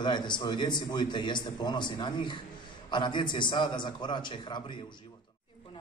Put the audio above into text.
Dajete svojoj djeci, budite i jeste ponosni na njih, a na djeci je sada da zakorače hrabrije u život.